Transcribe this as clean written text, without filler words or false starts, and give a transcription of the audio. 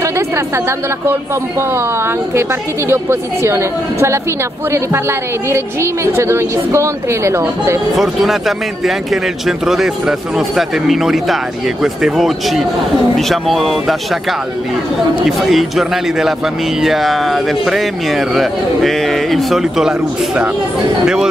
Centrodestra sta dando la colpa un po' anche ai partiti di opposizione, cioè alla fine a furia di parlare di regime succedono gli scontri e le lotte. Fortunatamente anche nel centrodestra sono state minoritarie queste voci, diciamo, da sciacalli, i giornali della famiglia del Premier e il solito La Russa. Devo